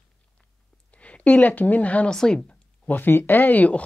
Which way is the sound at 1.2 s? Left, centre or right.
Left.